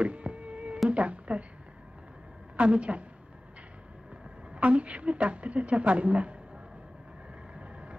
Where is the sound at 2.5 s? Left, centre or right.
Right.